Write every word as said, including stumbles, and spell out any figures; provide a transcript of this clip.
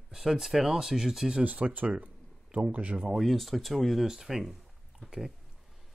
Seule différence, c'est que j'utilise une structure. Donc, je vais envoyer une structure au lieu d'un string. OK?